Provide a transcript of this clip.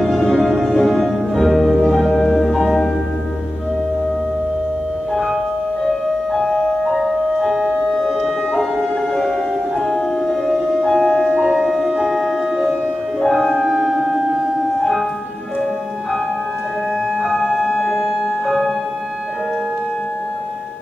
(no speech)